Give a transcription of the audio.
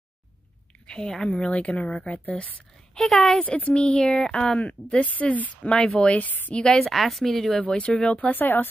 Okay, I'm really gonna regret this. Hey guys, it's me here. This is my voice. You guys asked me to do a voice reveal. Plus, I also